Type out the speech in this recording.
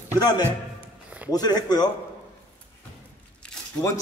그 다음에 모서리 했고요. 두 번째.